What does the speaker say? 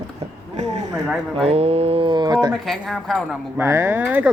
โอ้ไม่ไหวไม่ไหว โอ้ คอไม่แข็งห้ามเข้านะหมู่บ้าน แหมก็